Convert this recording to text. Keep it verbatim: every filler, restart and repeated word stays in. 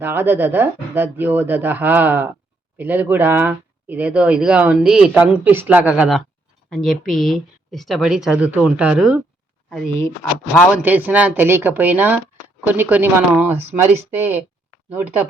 దాద దద దద్యో దదహ. పిల్లలు కూడా ఇదేదో ఇదిగా ఉంది, టంగ్ ట్విస్ట్ లాగా కదా అని చెప్పి ఇష్టపడి చదువుతూ ఉంటారు. అది ఆ భావం తెలిసినా తెలియకపోయినా కొన్ని కొన్ని మనం స్మరిస్తే నోటితో.